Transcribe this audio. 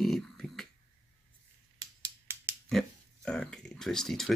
Pick. Yep. Okay, twisty, twisty.